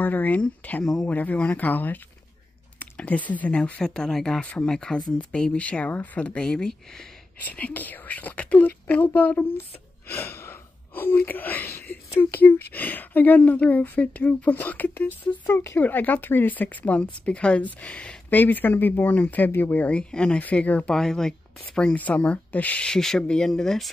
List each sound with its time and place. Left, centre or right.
0.0 s a woman's voice: left
3.8 s speech: centre
7.3 s a woman's voice: left
10.0 s gasp: left
11.0 s a woman's voice: left
15.5 s speech: left
15.8 s a woman's voice: left
20.9 s speech: centre
21.9 s speech: left